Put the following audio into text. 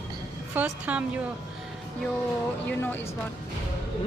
First time you know is what?